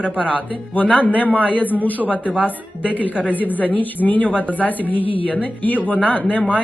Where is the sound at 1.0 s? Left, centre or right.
Left.